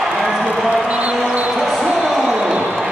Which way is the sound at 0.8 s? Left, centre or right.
Right.